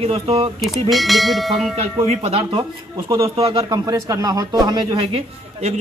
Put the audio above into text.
दोस्तों किसी भी लिक्विड फॉर्म का कोई भी पदार्थ हो उसको दोस्तों अगर कंप्रेस करना हो तो हमें जो है कि एक।